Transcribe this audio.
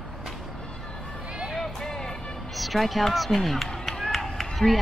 Strikeout swinging. 3.